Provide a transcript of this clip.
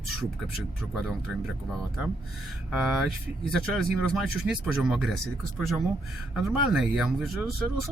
Śrubkę przykładową, która mi brakowało tam. I zacząłem z nim rozmawiać już nie z poziomu agresji, tylko z poziomu normalnej. I ja mówię, że